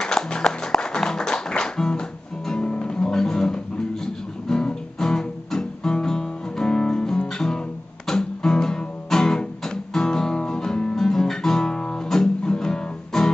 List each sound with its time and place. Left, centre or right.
0.0 s music: centre
4.9 s guitar: centre
6.0 s music: centre
9.9 s guitar: centre
12.1 s music: centre